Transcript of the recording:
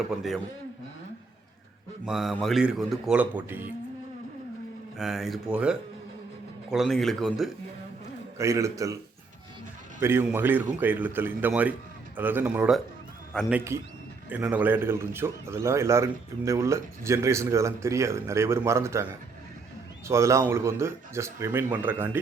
பந்தயம், மகளிருக்கு வந்து கோலப்போட்டி, இது போக குழந்தைங்களுக்கு வந்து கயிறு இழுத்தல், பெரியவங்க மகளிருக்கும் கயிறு இழுத்தல், இந்த மாதிரி அதாவது நம்மளோட அன்னைக்கு என்னென்ன விளையாட்டுகள் இருந்துச்சோ அதெல்லாம் எல்லோரும் இந்த உள்ள ஜென்ரேஷனுக்கு அதெல்லாம் தெரியாது, நிறைய பேர் மறந்துட்டாங்க. ஸோ அதெல்லாம் அவங்களுக்கு வந்து ஜஸ்ட் ரிமைண்ட் பண்ணுறக்காண்டி.